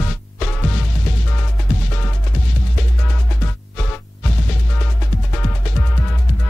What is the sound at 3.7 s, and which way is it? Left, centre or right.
Music, centre.